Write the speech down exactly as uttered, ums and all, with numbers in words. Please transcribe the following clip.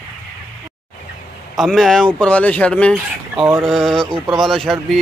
अब मैं आया हूँ ऊपर वाले शेड में और ऊपर वाला शेड भी।